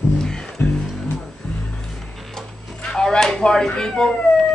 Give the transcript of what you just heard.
All right, party people.